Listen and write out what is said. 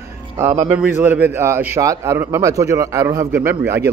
My memory is a little bit shot. I don't remember. I told you I don't have good memory. I get